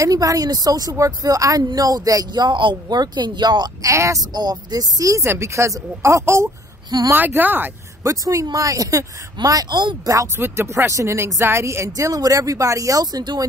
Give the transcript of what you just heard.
Anybody in the social work field, I know that y'all are working y'all ass off this season because, oh my God, between my own bouts with depression and anxiety and dealing with everybody else and doing